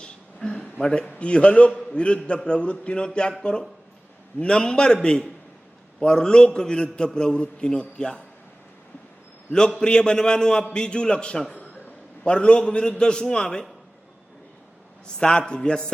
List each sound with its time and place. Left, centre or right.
0.0 s a sound: centre
1.1 s a man's voice: left
4.4 s a man's voice: centre
9.5 s a man's voice: centre
15.0 s a man's voice: centre